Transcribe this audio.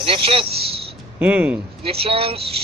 Reference. Reference.